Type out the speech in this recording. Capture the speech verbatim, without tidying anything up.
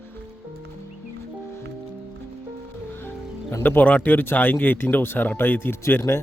രണ്ട് പൊറാട്ടി ഒരു ചായയും ഗേറ്റിന്റെ ഉഷാറാട്ടോ ഈ തിരിച്ചു വരുന്നത്.